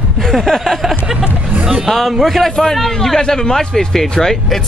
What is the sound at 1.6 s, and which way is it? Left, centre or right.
Speech, centre.